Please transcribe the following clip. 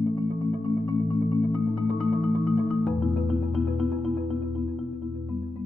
(no speech)